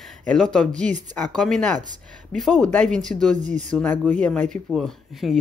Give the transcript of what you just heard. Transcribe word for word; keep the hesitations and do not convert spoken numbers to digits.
A lot of gists are coming out. Before we dive into those gists, una go hear, my people.